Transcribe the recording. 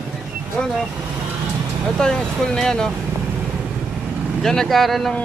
Yun, oh. Ito yung school na yan, oh. Diyan nag-aral ng